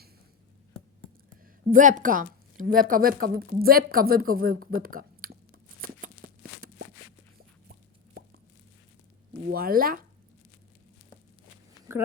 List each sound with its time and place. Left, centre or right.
1.7 s a woman's voice: right
5.8 s a sound: right
9.6 s a woman's voice: right